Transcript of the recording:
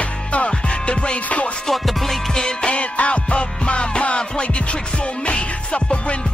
The rain thoughts start to blink in and out of my mind, playing tricks on me, suffering.